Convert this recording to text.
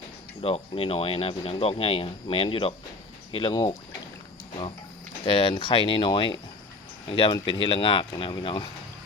ดอกน้อยๆนะพี่น้องดอกใหญ่อะแมนอยู่ดอกเห็ดละโงก เนาะแต่อันไข่น้อยๆบางอย่างมันเป็นเห็ดละงากนะพี่น้อง